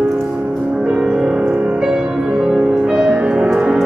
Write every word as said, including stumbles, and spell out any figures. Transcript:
(no speech)